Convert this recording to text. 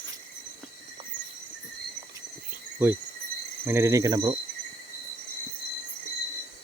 Uy, may narinig ka na, bro?